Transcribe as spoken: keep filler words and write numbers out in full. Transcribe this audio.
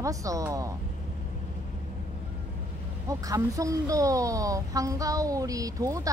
봤어. 어, 감성도, 황가오리, 도다.